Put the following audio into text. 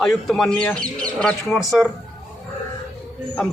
आयुक्त माननीय राजकुमार सर.